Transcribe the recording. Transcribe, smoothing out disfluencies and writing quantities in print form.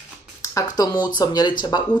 A k tomu, co měli třeba.